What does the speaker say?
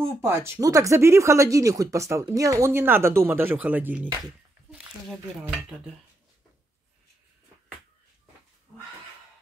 Пачку. Ну так забери в холодильник хоть поставь. Мне он не надо дома даже в холодильнике. Все, забираю тогда.